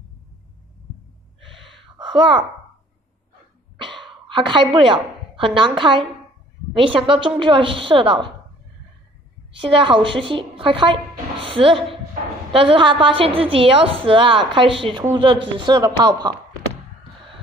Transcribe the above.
呵，还开不了，很难开。没想到终究还是射到了。现在好时机，快开，死！但是他发现自己也要死啊，开始出着紫色的泡泡。